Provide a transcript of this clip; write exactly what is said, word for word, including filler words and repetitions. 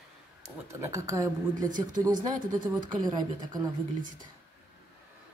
Вот она какая будет. Для тех, кто не знает, вот это вот кольраби, так она выглядит.